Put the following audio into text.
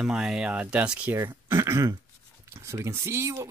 My desk here so we can see what